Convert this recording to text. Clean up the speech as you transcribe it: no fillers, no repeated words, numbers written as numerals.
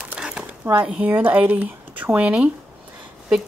Right here, the 80/20 Big